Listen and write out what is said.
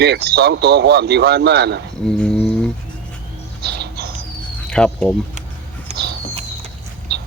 เลขสองตัวพร้อมที่ผ่านมาน่ะ อืม ครับผม